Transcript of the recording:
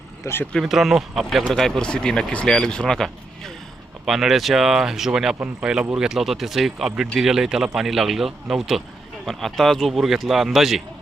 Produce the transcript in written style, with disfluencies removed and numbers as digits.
तर शेतकरी मित्रांनो, आपल्याकडे काय परिस्थिती नक्कीच लिहायला विसरू नका. पानळ्याच्या हिशोबाने आपण पहिला बोर घेतला होता, त्याचं एक अपडेट दिलेलं आहे, त्याला पाणी लागलं नव्हतं. पण आता जो बोर घेतला अंदाजे.